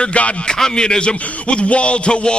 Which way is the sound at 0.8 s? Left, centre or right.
Left.